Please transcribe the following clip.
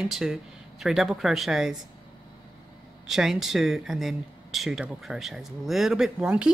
2, 3 double crochets, chain 2, and then 2 double crochets. A little bit wonky.